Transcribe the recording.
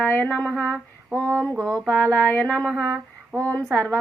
నమః. ఓం గోపాలాయ నమః. ఓం సర్వ.